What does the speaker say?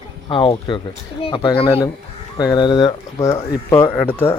ആ, okay okay. അപ്പോൾ എങ്ങനെയാലും ഇപ്പോൾ എടുത്ത.